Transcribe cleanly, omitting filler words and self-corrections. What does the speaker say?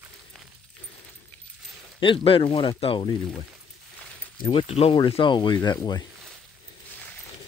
It's better than what I thought anyway. And with the Lord, it's always that way.